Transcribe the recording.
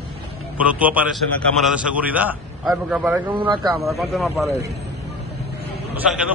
Pero tú apareces en la cámara de seguridad. Ay, porque aparezco en una cámara, ¿cuánto no aparece? O sea, que no.